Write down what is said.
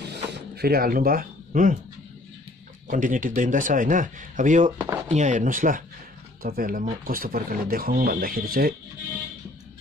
फेरि हाल्नुभयो, कन्टिन्युटी दिँदैछ होइन। अब यो यहाँ हेर्नुहोस् ल, तपाईँहरूलाई म कस्तो प्रकारले देखाउँ भन्दाखेरि चाहिँ।